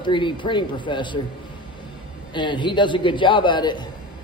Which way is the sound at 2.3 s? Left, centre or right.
Centre.